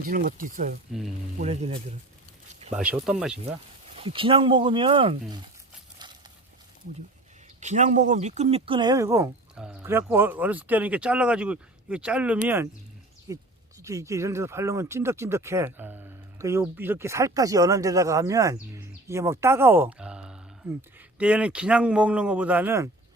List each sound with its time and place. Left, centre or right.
0.0 s speech: right
2.7 s speech: centre
3.9 s speech: centre
6.0 s a sound: centre
7.6 s speech: right; by 22.9 s centre